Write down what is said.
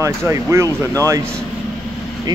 I say? Wheels are nice.